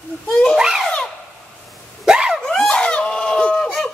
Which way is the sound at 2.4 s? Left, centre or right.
Centre.